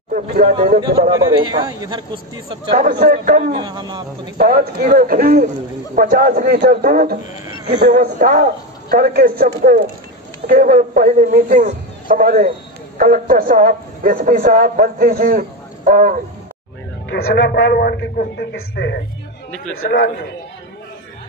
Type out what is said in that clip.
खिला देने के बराबर होता है। इधर कुश्ती सब कम से कम 5 किलो घी, 50 लीटर दूध की व्यवस्था करके सबको केवल पहले मीटिंग हमारे कलेक्टर साहब, एसपी साहब, मंत्री जी और कृष्णा पहलवान की कुश्ती किससे है? कृष्णा की।